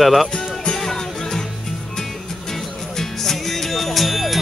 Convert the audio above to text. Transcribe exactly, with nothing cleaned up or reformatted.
That up.